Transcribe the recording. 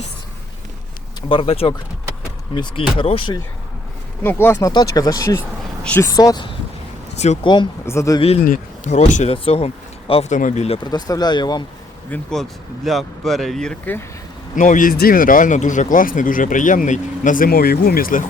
Бардачок міський хороший. Ну, класна тачка за 6600. Цілком задовільні гроші для цього автомобіля. Предоставляю вам VIN-код для перевірки. Ну, в їзді він реально дуже класний, дуже приємний. На зимовій гумі з легкою.